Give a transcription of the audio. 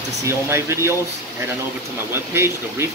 To see all my videos, head on over to my webpage, The Reef.